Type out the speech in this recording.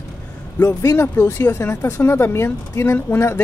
Los vinos producidos en esta zona también tienen una